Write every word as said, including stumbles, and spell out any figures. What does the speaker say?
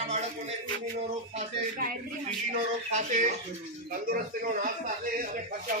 બાળકોને કૃમિનો રોગ થશે, ટીબીનો રોગ થશે, તંદુરસ્તીનો નાશ થશે અને ખર્ચા.